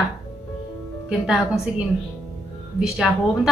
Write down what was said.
Porque não tava conseguindo vestir a roupa, não.